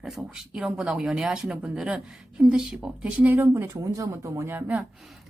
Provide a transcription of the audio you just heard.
그래서 혹시 이런 분하고 연애하시는 분들은 힘드시고, 대신에 이런 분의 좋은 점은 또 뭐냐면